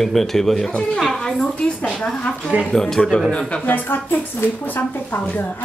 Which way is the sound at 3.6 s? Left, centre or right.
Left.